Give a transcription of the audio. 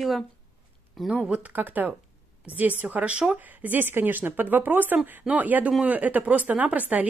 Но вот как-то здесь все хорошо. Здесь, конечно, под вопросом, но я думаю, это просто-напросто.